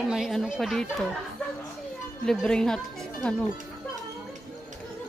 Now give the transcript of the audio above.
May ano pa dito. Libreng hat, ano.